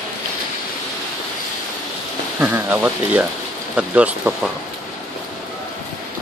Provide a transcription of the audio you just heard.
А вот и я под доступом.